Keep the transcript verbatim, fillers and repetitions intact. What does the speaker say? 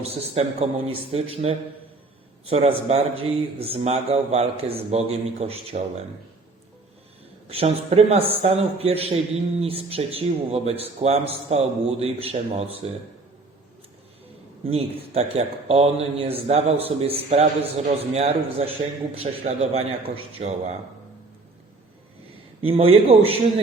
System komunistyczny coraz bardziej wzmagał walkę z Bogiem i Kościołem. Ksiądz prymas stanął w pierwszej linii sprzeciwu wobec kłamstwa, obłudy i przemocy. Nikt, tak jak on, nie zdawał sobie sprawy z rozmiarów zasięgu prześladowania Kościoła. Mimo jego usilnych